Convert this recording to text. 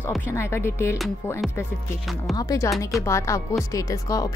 Option आएगा detail info and specification. वहाँ पे जाने के बाद आपको स्टेटस का।